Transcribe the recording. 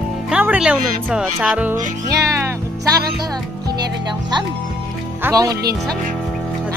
कहाँबाट ल्याउनुहुन्छ चारो? यहाँ चारो त किनेर ल्याउँछन्, गाउँ लिन्छन्।